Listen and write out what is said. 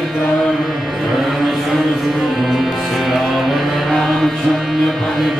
त्राण शरण सुर सियावर रामचंद्र।